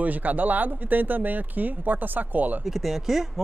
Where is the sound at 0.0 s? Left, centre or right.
Right.